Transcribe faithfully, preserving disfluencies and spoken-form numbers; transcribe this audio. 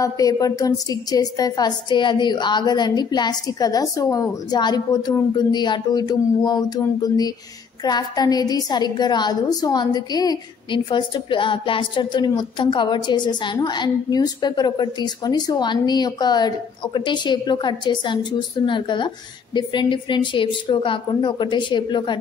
పేపర్తో స్టిక్ చేస్తే ఫస్ట్ అది ఆగదండి, ప్లాస్టిక్ కదా, సో జారిపోతూ ఉంటుంది, అటు ఇటు మూవ్ అవుతూ ఉంటుంది, క్రాఫ్ట్ అనేది సరిగ్గా రాదు. సో అందుకే నేను ఫస్ట్ ప్లాస్టర్తో మొత్తం కవర్ చేసేసాను. And news paper ఒకటి తీసుకొని సో అన్నీ ఒక ఒకటే షేప్లో కట్ చేశాను. చూస్తున్నారు కదా, డిఫరెంట్ డిఫరెంట్ షేప్స్లో కాకుండా ఒకటే షేప్లో కట్.